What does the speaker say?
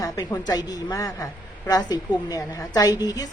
เป็นคนใจดีมากค่ะ ราศีกุมเนี่ยนะคะใจดีที่